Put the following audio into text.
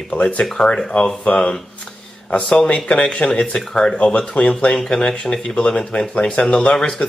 It's a card of a soulmate connection. It's a card of a twin flame connection if you believe in twin flames. And the Lovers could